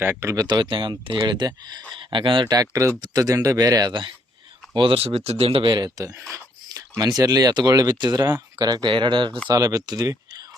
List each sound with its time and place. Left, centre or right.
0.0 s speech: right
0.3 s speech: right
0.6 s speech: right
2.1 s speech: right
2.5 s speech: right
4.7 s speech: right
5.6 s speech: right
6.0 s speech: right
7.9 s speech: right
9.5 s speech: right